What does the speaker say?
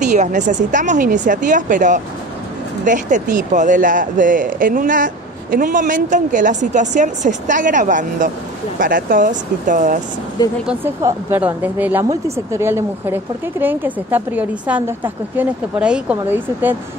Necesitamos iniciativas, pero de este tipo, en un momento en que la situación se está agravando para todos y todas. Desde el Consejo, perdón, desde la Multisectorial de Mujeres, ¿por qué creen que se está priorizando estas cuestiones que por ahí, como lo dice usted,